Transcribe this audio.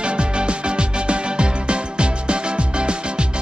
(no speech)